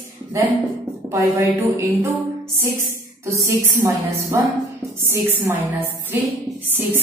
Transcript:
Then pi by 2 into 6, तो 6 minus 1, 6 minus 3, 6।